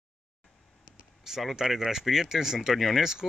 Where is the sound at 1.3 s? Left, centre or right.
Centre.